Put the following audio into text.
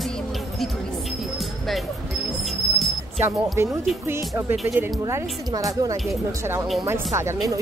Di turisti. Bello, bellissimo. Siamo venuti qui per vedere il murales di Maradona, che non c'eravamo mai stati, almeno.